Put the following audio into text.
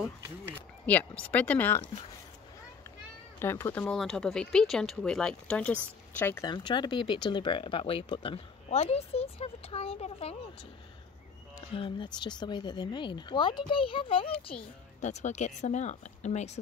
Yeah, spread them out. Don't put them all on top of it. Be gentle with, like, don't just shake them. Try to be a bit deliberate about where you put them. Why do seeds have a tiny bit of energy? That's just the way that they're made. Why do they have energy? That's what gets them out and makes